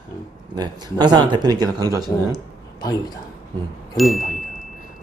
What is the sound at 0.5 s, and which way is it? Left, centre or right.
Speech, centre.